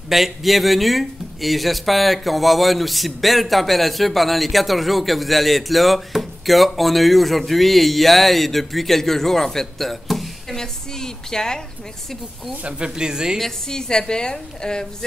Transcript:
Bien, bienvenue et j'espère qu'on va avoir une aussi belle température pendant les 14 jours que vous allez être là, qu'on a eu aujourd'hui et hier et depuis quelques jours en fait. Merci Pierre, merci beaucoup. Ça me fait plaisir. Merci Isabelle. Vous